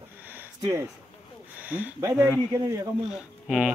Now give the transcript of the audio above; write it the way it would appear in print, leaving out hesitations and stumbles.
Stress. By the way, irike nĩ rĩega mũno.